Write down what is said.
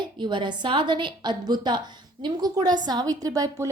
ಇವರ ಸಾಧನೆ ಅದ್ಭುತ. ನಿಮಗೂ ಕೂಡ ಸಾವಿತ್ರಿಬಾಯಿ ಫುಲೆ.